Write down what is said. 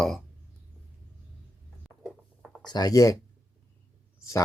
สายแยก